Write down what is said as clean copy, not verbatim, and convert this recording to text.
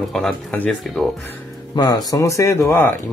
のかなって感じですけど、まあ、その精度は今